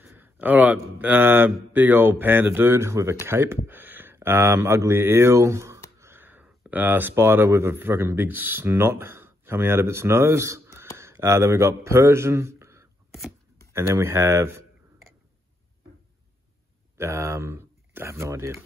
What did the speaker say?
All right, big old panda dude with a cape. Ugly eel. Spider with a fucking big snot coming out of its nose. Then we've got Persian. And then we have, I have no idea.